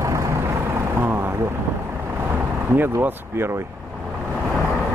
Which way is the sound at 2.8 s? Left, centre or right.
Right.